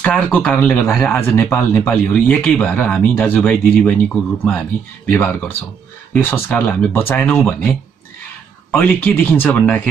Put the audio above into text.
संस्कारको कारणले गर्दाखेरि आज नेपालीहरू एकै भएर हामी दाजुभाइ दिदीबहिनीको रूपमा हामी व्यवहार गर्छौँ। यो संस्कारलाई हामीले बचाएनौँ भने अहिले के देखिन्छ भन्दाखेरि।